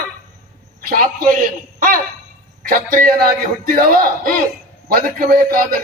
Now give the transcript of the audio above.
ಕ್ಷಾತ್ರ ಏನು? ಕ್ಷತ್ರಿಯನಾಗಿ ಹುಟ್ಟಿದವ ಬದುಕಬೇಕಾದ.